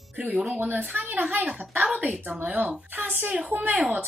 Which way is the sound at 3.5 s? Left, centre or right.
Right.